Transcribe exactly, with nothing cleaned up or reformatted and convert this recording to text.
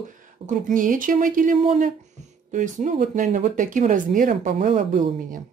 Крупнее, чем эти лимоны. То есть, ну вот, наверное, вот таким размером помело был у меня.